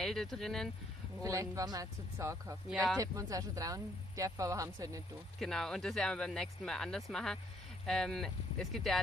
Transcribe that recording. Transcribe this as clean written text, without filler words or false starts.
Drinnen. Und vielleicht waren wir auch zu zaghaft. Vielleicht hätten wir uns auch schon trauen dürfen, aber haben es halt nicht da. Genau, und das werden wir beim nächsten Mal anders machen. Es gibt ja